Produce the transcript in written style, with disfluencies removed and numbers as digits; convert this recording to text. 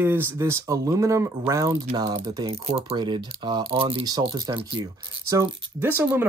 Is this aluminum round knob that they incorporated on the Saltist MQ. So this aluminum